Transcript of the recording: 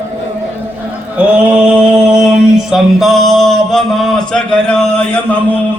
ഓം സന്താപനാശകരായ നമോ.